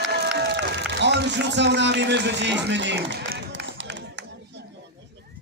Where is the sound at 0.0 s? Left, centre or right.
Right.